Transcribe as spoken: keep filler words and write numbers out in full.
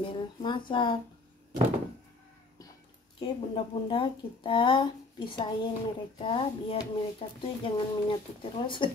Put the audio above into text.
Masak. Oke bunda-bunda, kita pisahin mereka biar mereka tuh jangan menyatu terus.